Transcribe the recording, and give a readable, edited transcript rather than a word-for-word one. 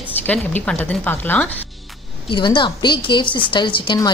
Chicken எப்படி பண்ணுறதுன்னு பார்க்கலாம். இது வந்து அப்படியே KFC style chicken மாதிரி.